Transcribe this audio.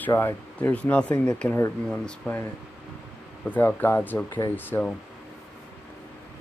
Stride. There's nothing that can hurt me on this planet without God's okay. So.